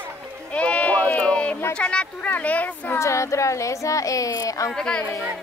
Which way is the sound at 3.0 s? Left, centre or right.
Left.